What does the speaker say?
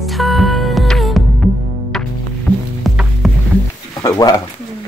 Oh, wow.